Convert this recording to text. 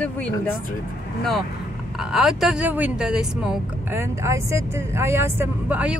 The window. Street. No, out of the window they smoke. And I said, I asked them, "Are you